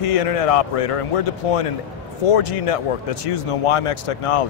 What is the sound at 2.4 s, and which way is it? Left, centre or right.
Speech, left.